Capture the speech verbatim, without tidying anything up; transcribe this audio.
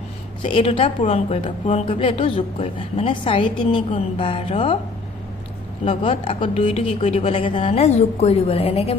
চ' এই দুটা পূৰণ কৰিবা, পূৰণ কৰি পেলাই এইটো যোগ কৰিবা, মানে চাৰি তিনি গুণ বাৰ লগত আকৌ দুইটো কি কৰি দিব লাগে জানানে? যোগ কৰি দিব লাগে। এনেকৈ।